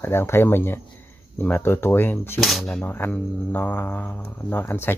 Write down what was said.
Đang thấy mình ấy. Nhưng mà tối tối xíu là nó ăn sạch.